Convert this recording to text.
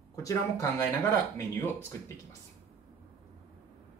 こちらも考えながらメニューを作っていきます。